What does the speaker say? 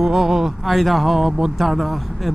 Idaho, Montana, and